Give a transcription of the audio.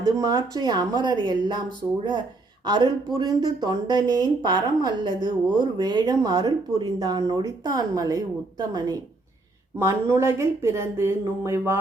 அது மாற்றி அமரர் எல்லாம் சூழ அருள் புரிந்து தொண்டனேன் பரம் அல்லது ஓர் வேழம் அருள் புரிந்தான் நொடித்தான் மலை உத்தமனே. மண்ணுலகில் பிறந்து நும்மை.